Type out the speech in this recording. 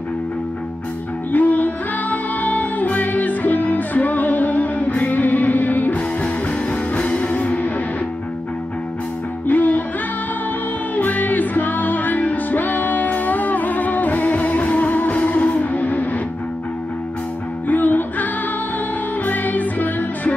You'll always control me. You'll always control. You'll always control.